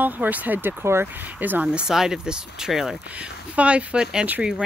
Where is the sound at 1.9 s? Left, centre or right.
Centre.